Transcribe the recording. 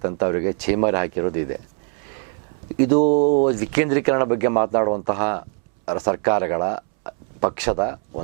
ಅಂತ ಅವರಿಗೆ ಛೇಮಾರಿ ಹಾಕಿರೋದಿದೆ. ಇದು ವಿಕೇಂದ್ರೀಕರಣ ಬಗ್ಗೆ ಮಾತನಾಡುವಂತಹ ಸರ್ಕಾರಗಳ ಪಕ್ಷದ.